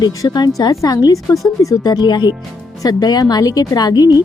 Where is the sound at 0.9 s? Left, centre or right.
Left.